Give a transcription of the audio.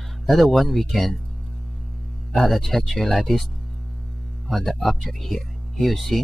Another one, we can add a texture like this on the object here. Here you see.